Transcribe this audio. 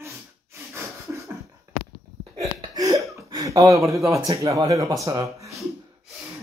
Ah, bueno, por cierto, va checla, ¿vale? No pasa nada.